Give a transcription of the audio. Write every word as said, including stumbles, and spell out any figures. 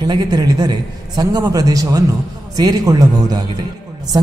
ಕೆಳಗೆ ತೆರಳಿದರೆ ಸಂಗಮ ಪ್ರದೇಶವನ್ನು ಸೇರಿಕೊಳ್ಳಬಹುದಾಗಿದೆ.